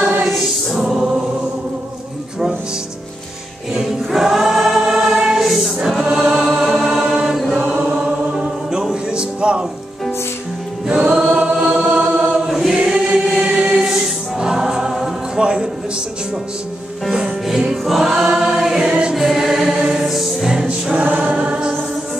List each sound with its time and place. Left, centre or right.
0.0 s choir: centre
3.7 s choir: centre
7.8 s chant: centre
8.6 s music: centre
11.3 s chant: centre
12.4 s choir: centre
17.1 s music: centre
18.1 s choir: centre
18.9 s music: centre
19.1 s choir: centre
20.9 s choir: right